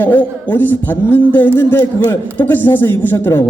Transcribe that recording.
어디서 봤는데 했는데 그걸 똑같이 사서 입으셨더라고요.